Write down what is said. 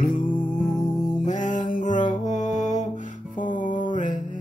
Bloom and grow forever.